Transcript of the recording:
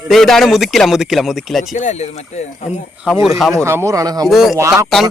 ഇതാണ് മുതുക്കില, മുതുക്കില, മുതുക്കിലച്ചി. ഹമൂർ, ഹമൂർ. ഹമൂറാണ്. ഇത്.